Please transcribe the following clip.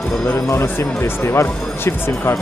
Buraları nano sim desteği var. Çift sim kart.